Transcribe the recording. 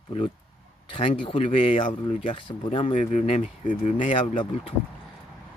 Bulut, hangi kulübeye yavrulayacaksın? Buna mı öbürüne mi? Öbürüne yavrula Bulut'um.